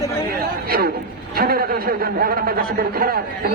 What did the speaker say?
সেই জুনিয়র একাদশের 11 নম্বর জার্সিদের খেলা।